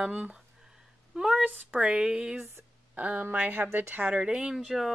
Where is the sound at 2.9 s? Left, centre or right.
Right.